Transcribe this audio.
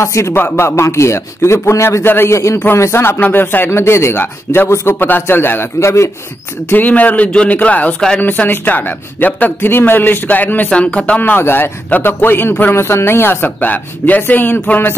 Seat बाकी है, क्योंकि पूर्णिया विश्वविद्यालय ये इन्फॉर्मेशन अपना वेबसाइट में दे देगा जब उसको पता चल जाएगा, क्योंकि अभी 3 मेरिट लिस्ट जो निकला है उसका एडमिशन स्टार्ट है। जब तक 3 मेरिट लिस्ट का एडमिशन खत्म ना हो जाए तब तक कोई इन्फॉर्मेशन नहीं आ सकता है। जैसे ही इन्फॉर्मेशन